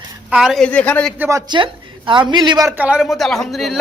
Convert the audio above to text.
আর এই যে এখানে দেখতে পাচ্ছেন মিলিবার কালারের মধ্যে আলহামদুলিল্লাহ।